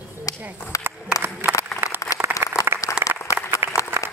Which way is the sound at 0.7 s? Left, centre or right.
Left.